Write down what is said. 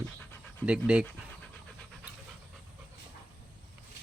เด็กๆ